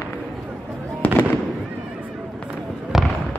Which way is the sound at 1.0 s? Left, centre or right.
Left.